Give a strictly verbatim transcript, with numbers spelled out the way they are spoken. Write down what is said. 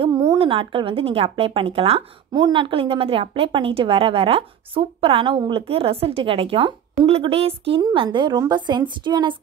மூணு நாட்கள் வந்து நீங்கள் அப்ளை பண்ணிக்கலாம். மூணு நாட்கள் இந்த மாதிரி அப்ளை பண்ணிட்டு வர வர சூப்பரான உங்களுக்கு ரிசல்ட் கிடைக்கும். உங்களுடைய ஸ்கின் வந்து ரொம்ப சென்சிட்டிவான.